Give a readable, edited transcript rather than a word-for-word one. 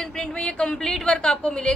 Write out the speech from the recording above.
Print में ये complete work आपको मिलेगा।